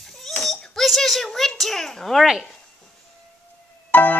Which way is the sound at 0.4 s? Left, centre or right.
Centre.